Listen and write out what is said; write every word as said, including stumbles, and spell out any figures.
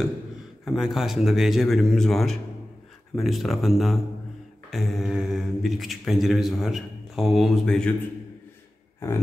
Hemen karşımda W C bölümümüz var. Hemen üst tarafında ee, bir küçük penceremiz var. Lavabomuz mevcut. Hemen.